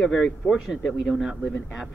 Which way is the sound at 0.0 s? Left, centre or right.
Centre.